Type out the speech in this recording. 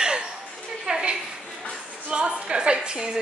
Okay. Last go. It's like teasing.